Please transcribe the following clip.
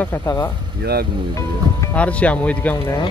Катаға? Як моҳи дига. Ҳарчи як моҳи дига монда.